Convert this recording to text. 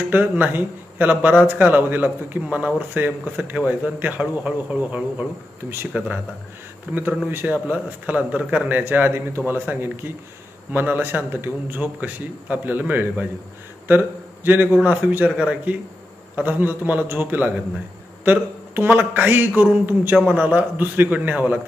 नाही, ह्याला बराच कालावधी लागतो की मनावर संयम कसं ठेवायचं आणि ते हळूहळू हळूहळू हळू तुम्ही शिकत राहता. तर मित्रांनो, विषय आपला स्थलांतर करण्याच्या आधी मी तुम्हाला सांगेन की मनाला शांत ठेवून झोप कशी आपल्याला मिळली पाहिजे. तर जेणेकरून असं विचार करा की आता समजा तुम्हाला झोप लागत नाही तर तुम्हाला काही करून तुमच्या मनाला दुसरीकडे न्यावं लागतं.